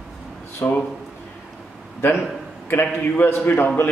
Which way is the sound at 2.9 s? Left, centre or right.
Left.